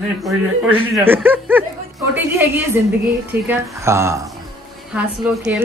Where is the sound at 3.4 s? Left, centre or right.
Centre.